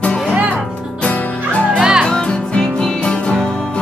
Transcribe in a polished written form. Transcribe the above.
Yeah. I'm gonna take you home.